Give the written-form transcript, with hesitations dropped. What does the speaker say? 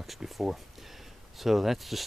Before. So that's the